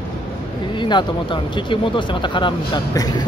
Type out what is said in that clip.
いいなと思ったのに、結局戻してまた絡んじゃって。